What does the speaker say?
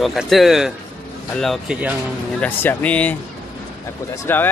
Orang kata kalau kek yang dah siap ni takut tak sedap.